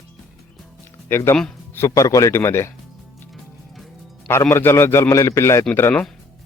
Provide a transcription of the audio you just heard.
एकदम super क्वालिटीमध्ये farmer जन्मलेले पिल्लं आहेत मित्रांनो.